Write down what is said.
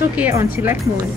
OK on select mode.